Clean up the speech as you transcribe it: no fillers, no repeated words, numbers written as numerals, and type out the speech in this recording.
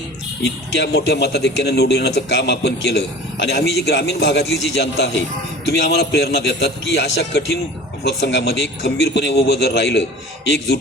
इतक्या मोठ्या मताधिक्याने निवडून येण्याचं काम आपण केलं आणि आम्ही जी ग्रामीण भागातली जी जनता आहे, तुम्ही आम्हाला प्रेरणा देतात की अशा कठीण प्रसंगामध्ये खंबीरपणे उभं जर राहिलं, एकजूट.